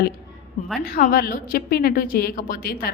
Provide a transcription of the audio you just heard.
1 అవర్లో చెప్పినట్టు చేయకపోతే.